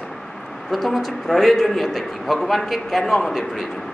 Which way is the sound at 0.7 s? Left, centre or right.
Centre.